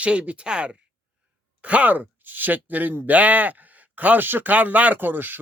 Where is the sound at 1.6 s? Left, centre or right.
Right.